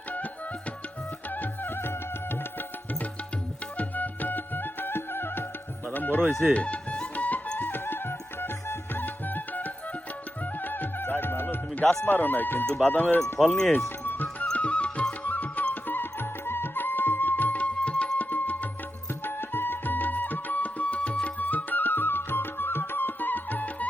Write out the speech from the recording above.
বাদাম বড় হয়েছে। যাক ভালো, তুমি গাছ মারো নাই, কিন্তু বাদামের ফল নিয়ে এসেছি।